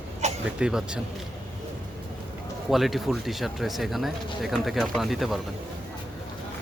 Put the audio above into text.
দেখতেই পাচ্ছেন quality full T shirt রয়েছে এখানে, এখান থেকে আপনারা নিতে পারবেন।